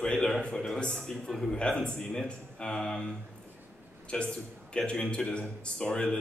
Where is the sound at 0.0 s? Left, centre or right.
Left.